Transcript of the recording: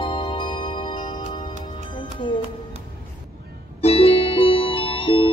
Thank you.